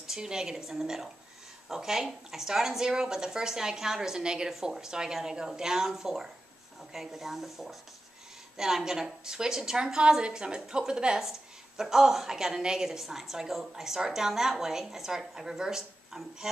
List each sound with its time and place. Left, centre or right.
0.0 s a woman's voice: centre